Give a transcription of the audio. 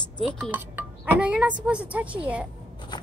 Sticky. I know you're not supposed to touch it yet.